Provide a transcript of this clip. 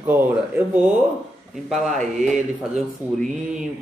Agora eu vou embalar ele, fazer um furinho.